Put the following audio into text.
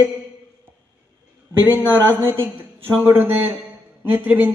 বিভিন্ন রাজনৈতিক সংগঠনের নেতৃবৃন্দ।